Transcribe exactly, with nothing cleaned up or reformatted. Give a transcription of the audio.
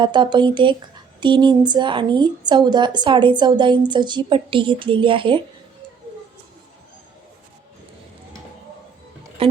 आता आपण इथे एक तीन इंच आणि चौदा साडे चौदा इंचची पट्टी घेतलेली आहे. आणि.